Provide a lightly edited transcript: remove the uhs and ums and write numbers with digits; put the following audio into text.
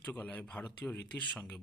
চিত্রকলায় ভারতীয় রীতির সঙ্গে।